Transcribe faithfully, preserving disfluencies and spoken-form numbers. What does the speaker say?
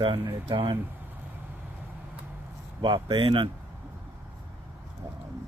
Nitan Wapenan.